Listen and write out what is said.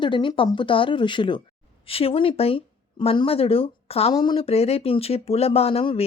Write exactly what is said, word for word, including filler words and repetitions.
పంపుతారు ఋషులు. శివునిపై మన్మధుడు కామమును ప్రేరేపించే పూలబాణం.